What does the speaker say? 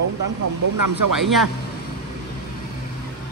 480 4567 nha.